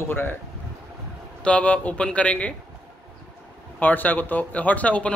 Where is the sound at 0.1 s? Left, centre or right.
Left.